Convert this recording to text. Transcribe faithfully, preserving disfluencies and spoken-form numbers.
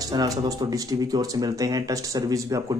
Channel से दोस्तों dish TV की ओर से मिलते हैं। टेस्ट सर्विस भी आपको।